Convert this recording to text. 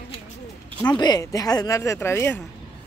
No, ve, deja de andar de traviesa.